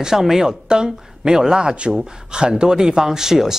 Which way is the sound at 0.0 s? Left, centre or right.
Centre.